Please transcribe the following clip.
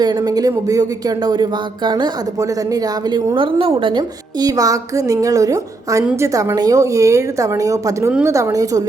വേണമെങ്കിലും ഉപയോഗിക്കേണ്ട ഒരു വാക്കാണ്. അതുപോലെ തന്നെ രാവിലെ ഉണർന്ന ഉടനും ഈ വാക്ക് നിങ്ങളൊരു 5 തവണയോ 7 തവണയോ 11 തവണയോ ചൊല്ലി.